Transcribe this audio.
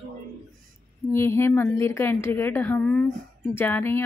ये है मंदिर का एंट्री गेट, हम जा रहे हैं।